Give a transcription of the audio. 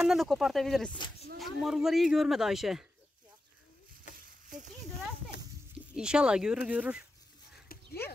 De kopartabiliriz. Marulları iyi görmedi Ayşe. Kesin görersin. İnşallah görür görür.